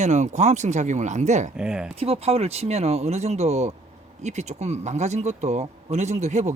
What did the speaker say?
광합성 작용을 안 돼. 예. 액티브 파워를 치면은 어느 정도 잎이 조금 망가진 것도 어느 정도 회복이.